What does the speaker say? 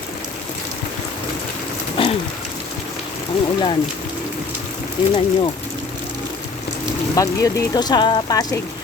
Ang ulan. Tingnan nyo. Bagyo dito sa Pasig.